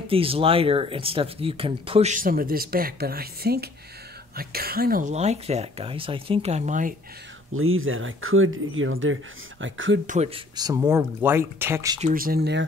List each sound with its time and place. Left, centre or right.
0.1 s speech: centre
7.5 s speech: right
10.0 s speech: centre
12.1 s speech: right